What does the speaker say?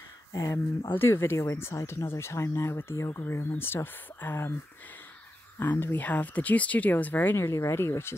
I'll do a video inside another time now with the yoga room and stuff. And we have the Juice Studio is very nearly ready, which is